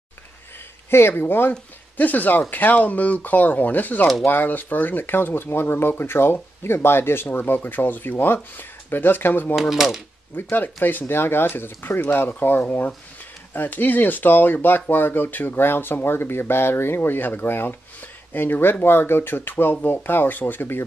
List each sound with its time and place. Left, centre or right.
0.8 s speech: left
9.6 s speech: centre
10.5 s speech: left